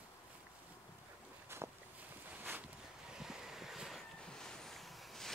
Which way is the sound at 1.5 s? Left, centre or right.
Right.